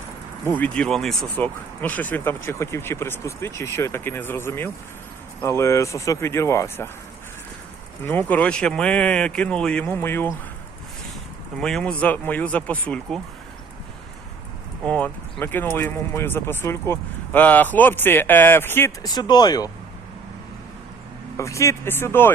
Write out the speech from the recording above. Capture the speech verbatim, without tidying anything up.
Був відірваний сосок. Ну, щось він там чи хотів чи приспустити, чи що, я так і не зрозумів. Але сосок відірвався. Ну, коротше, ми кинули йому мою, мою, за- мою запасульку. От, ми кинули йому мою запасульку. Е, хлопці, е, вхід сюдою. Вхід сюдою.